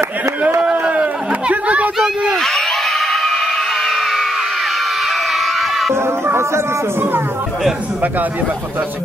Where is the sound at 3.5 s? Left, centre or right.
Centre.